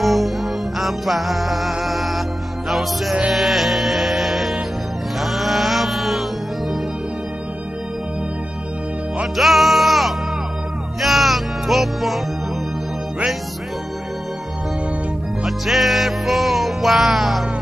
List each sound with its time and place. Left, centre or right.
0.0 s music: centre
5.2 s mantra: centre
9.4 s music: centre
15.4 s music: centre